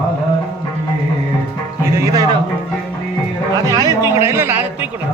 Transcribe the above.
இதை இதை இதை அதையும் தூக்கிவிட. இல்லை இல்லை, அதை தூக்கிவிட.